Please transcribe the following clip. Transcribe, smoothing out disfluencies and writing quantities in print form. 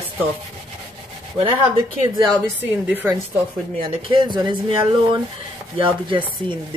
Stuff. When I have the kids, I'll be seeing different stuff with me and the kids. When it's me alone, y'all be just seeing.